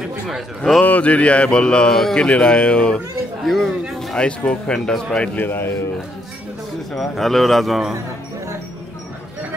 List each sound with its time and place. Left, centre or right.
0.8 s mantra: left
3.4 s a man's voice: centre
4.2 s mantra: centre
5.3 s a man's voice: left
6.9 s a man's voice: centre